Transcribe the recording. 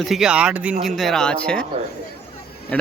থেকে 8 দিন কিন্তু এরা আছে।